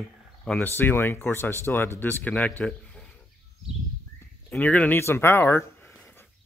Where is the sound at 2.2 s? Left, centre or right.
Left.